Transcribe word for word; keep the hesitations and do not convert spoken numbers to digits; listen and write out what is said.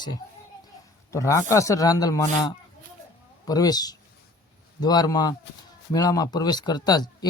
છે. તો રાકાસર રાંદલમાના પ્રવેશ દ્વારમાં મેળામાં પ્રવેશ કરતા જ.